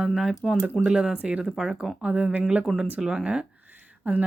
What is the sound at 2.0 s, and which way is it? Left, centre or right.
Speech, right.